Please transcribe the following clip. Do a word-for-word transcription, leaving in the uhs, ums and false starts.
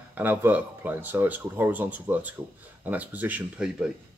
and our vertical plane. So it's called horizontal vertical, and that's position P B.